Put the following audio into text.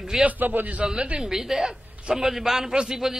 Grihastha position, let him be there. Somebody Vanaprastha position.